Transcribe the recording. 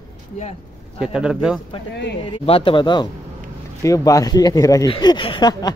कितना डरते हो? बात तो बताओ, तो ये 12 की या 13 की?